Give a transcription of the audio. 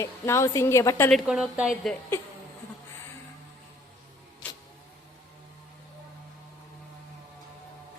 ನಾವು ಸಿಂಗೆ ಬಟ್ಟಲು ಇಟ್ಕೊಂಡು ಹೋಗ್ತಾ ಇದ್ದೆ.